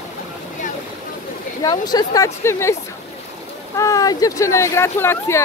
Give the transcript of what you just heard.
Ja muszę stać w tym miejscu. Aj, dziewczyny, gratulacje.